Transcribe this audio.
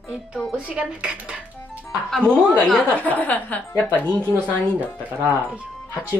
推しがなかった。あ、モモンガいなかった。やっぱ人気の3人だったから、8